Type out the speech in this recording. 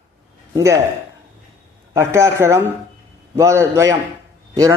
இங்கே அஷ்டாட்சரம் துவயம். இது.